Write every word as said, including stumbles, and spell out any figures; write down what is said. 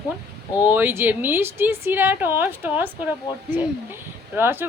ওই যে মিষ্টি শিরা টস টস করে পড়ছে। রস।